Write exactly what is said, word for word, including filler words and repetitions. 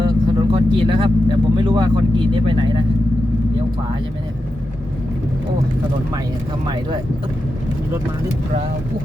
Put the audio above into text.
ถนนคอนกรีตแล้วครับ แต่ผมไม่รู้ว่าคอนกรีตนี้ไปไหนนะ เลี้ยวขวาใช่ไหมเนี่ย โอ้ถนนใหม่ทำใหม่ด้วยอึ๊บมีรถมาหรือเปล่าอู้